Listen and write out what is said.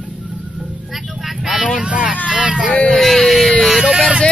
Nuhun, Pak. Nuhun, Pak. Hidup Persib.